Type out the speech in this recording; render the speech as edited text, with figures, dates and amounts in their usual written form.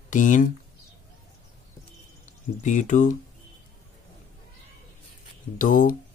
3, B2 2।